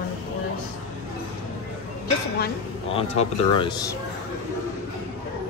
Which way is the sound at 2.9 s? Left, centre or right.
Centre.